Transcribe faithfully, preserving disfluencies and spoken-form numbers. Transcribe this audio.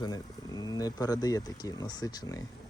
Не, не передає такий насичений.